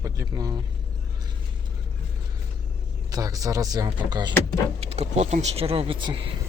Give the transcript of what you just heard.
Подібного. Так, зараз я вам покажу під капотом, що робиться.